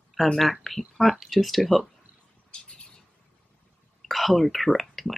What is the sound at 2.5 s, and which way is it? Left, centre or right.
Bird, left.